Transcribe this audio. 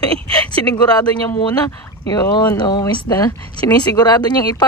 Sinigurado niya muna. Yun, oh, isda. Sinisigurado niyang.